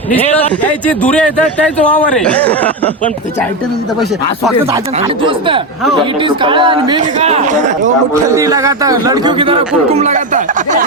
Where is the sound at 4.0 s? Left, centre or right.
Centre.